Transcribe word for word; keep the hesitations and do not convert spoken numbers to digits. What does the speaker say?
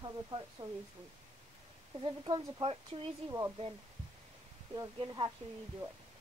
Come apart so easily. Because if it comes apart too easy, well then you're gonna have to redo it.